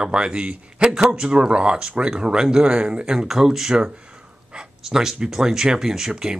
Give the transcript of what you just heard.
By the head coach of the Riverhawks, Greg Herenda, and coach, it's nice to be playing championship game.